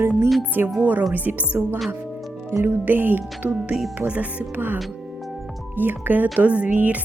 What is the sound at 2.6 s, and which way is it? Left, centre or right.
Speech, right.